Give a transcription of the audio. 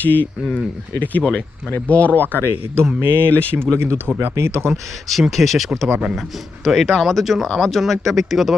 এটা কি বলে, মানে বড় আকারে একদম মেলে শিমগুলো কিন্তু ধরবে, আপনি তখন শিম খেয়ে শেষ করতে পারবেন না। তো এটা আমার জন্য একটা ব্যক্তিগতভাবে।